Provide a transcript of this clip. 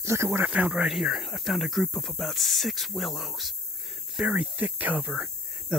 Look at what I found right here. I found a group of about 6 willows. Very thick cover. Now